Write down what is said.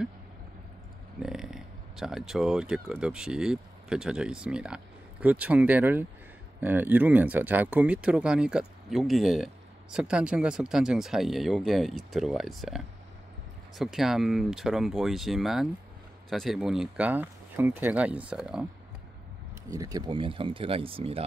네, 자, 저렇게 끝없이 펼쳐져 있습니다. 그 청대를 이루면서, 자, 그 밑으로 가니까 여기에 석탄층과 석탄층 사이에 요게 들어와 있어요. 석회암처럼 보이지만 자세히 보니까 형태가 있어요. 이렇게 보면 형태가 있습니다.